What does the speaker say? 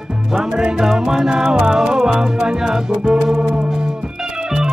Wamrenga mwana wao wamfanya gubu.